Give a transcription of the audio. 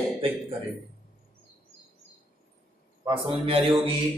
व्यक्त करेंगे। बात समझ में आ रही होगी।